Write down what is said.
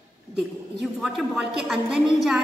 देखो ये water ball के अंदर नहीं जा।